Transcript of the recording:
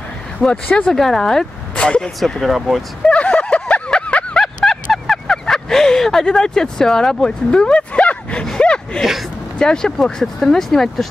Вот, все загорают. Отец все при работе. Один отец все о работе думает. Тебя вообще плохо с этой стороны снимать, потому что